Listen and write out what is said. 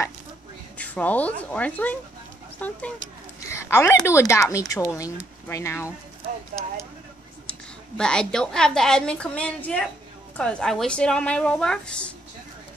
Trolls or something? I want to do Adopt Me trolling right now. Oh god. But I don't have the admin commands yet because I wasted all my Robux.